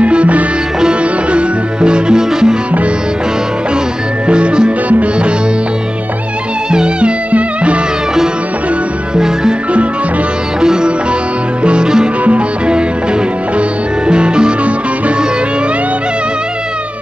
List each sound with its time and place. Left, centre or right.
0.0 s music: right
0.7 s music: right
4.3 s music: right
6.7 s music: right
9.1 s music: centre
10.6 s music: centre